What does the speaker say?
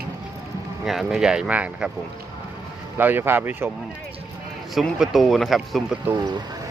งานไม่ใหญ่มากนะครับผม เราจะพาไปชม ซุ้มประตูนะครับ ซุ้มประตู